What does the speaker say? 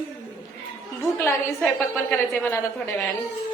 भूक लागली, स्वयंपाक पण करायचंय मला आता थोड्या वेळाने.